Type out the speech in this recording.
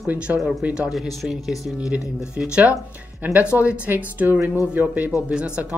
Screenshot or print out your history in case you need it in the future. And that's all it takes to remove your PayPal business account.